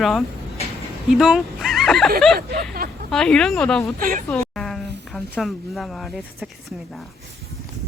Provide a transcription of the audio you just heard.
그럼 이동. 아, 이런 거 나 못하겠어. 감천 문화마을에 도착했습니다.